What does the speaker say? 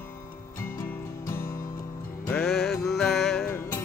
At last.